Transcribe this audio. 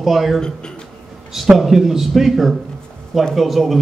Stuck in the speaker like those over